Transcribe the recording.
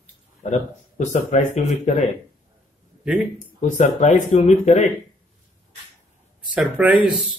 और अब कुछ सरप्राइज की उम्मीद करें? जी, कुछ सरप्राइज की उम्मीद करें? सरप्राइज।